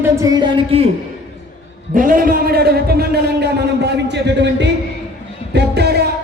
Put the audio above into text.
చేయడానికి గొల్లల మామిడాడ ఉపమండలంగా మనం భావించేటటువంటి పెద్దాడ